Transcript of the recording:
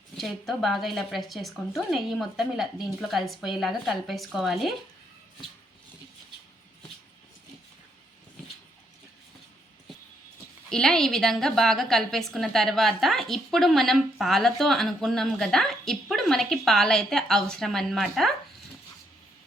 చేత్తో బాగా ఇలా ప్రెస్ చేసుకుంటూ నెయ్యి మొత్తం ఇలా దీంట్లో కలిసిపోయేలాగా కలిపేసుకోవాలి. ఇలా ఈ విధంగా బాగా కలిపేసుకున్న తర్వాత ఇప్పుడు మనం పాలతో అనుకున్నాం కదా, ఇప్పుడు మనకి పాలైతే అవసరం అన్నమాట.